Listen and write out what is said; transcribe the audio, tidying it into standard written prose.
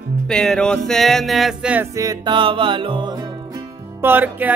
Pero se necesita valor, porque